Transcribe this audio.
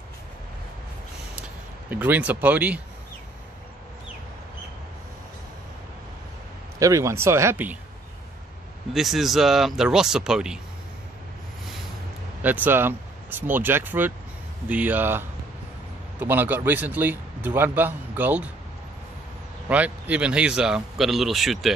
The green sapote. Everyone's so happy. This is the Ross sapote. That's a small jackfruit. The one I got recently, Duranbah Gold. Right? Even he's got a little shoot there.